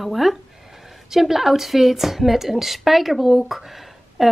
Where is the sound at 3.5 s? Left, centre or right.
Centre.